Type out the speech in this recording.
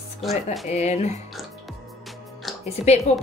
Squirt that in. It's a bit bubbly.